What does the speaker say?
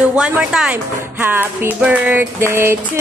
One more time. Happy birthday to